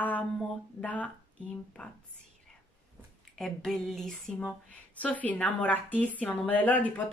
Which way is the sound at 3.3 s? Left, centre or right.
Centre.